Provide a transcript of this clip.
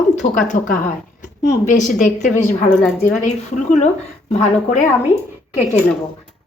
থোকা থোকা হয়। বেশ দেখতে বেশ ভালো লাগছে। এবার এই ফুলগুলো ভালো করে আমি কেটে নেব।